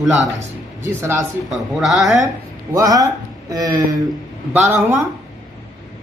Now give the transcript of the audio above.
तुला राशि जिस राशि पर हो रहा है वह 12वां।